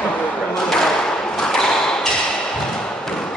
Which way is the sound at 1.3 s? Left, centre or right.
Centre.